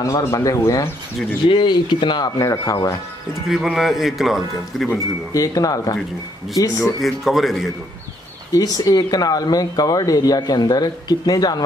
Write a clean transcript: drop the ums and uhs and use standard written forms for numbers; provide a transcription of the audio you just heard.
जानवर बंधे हुए हैं। जी। ये कितना आपने रखा हुआ है? ये तकरीबन एक कनाल का, तकरीबन। एक कनाल का। जी। इस जो एक कवर एरिया जो इस एक कनाल में कवर्ड एरिया के अंदर कितने जानवर?